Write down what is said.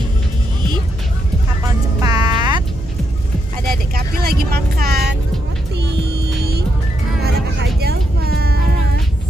Kapal cepat. Ada adik Kapi lagi makan roti. Ada kakak Jalfa.